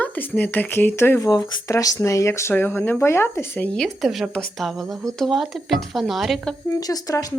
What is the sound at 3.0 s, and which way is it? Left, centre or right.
Speech, left.